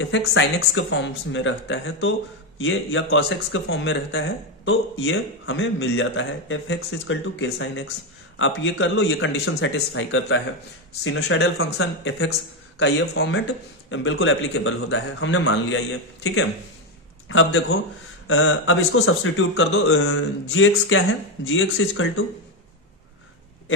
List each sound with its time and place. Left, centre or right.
0.0 s speech: left